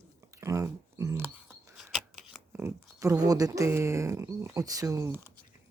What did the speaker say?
Проводити оцю.